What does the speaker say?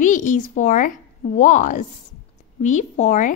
V is for vase. V for